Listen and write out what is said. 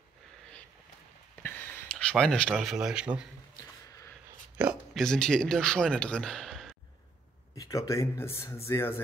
Schweinestall vielleicht, ne? Ja, wir sind hier in der Scheune drin. Ich glaube, da hinten ist sehr, sehr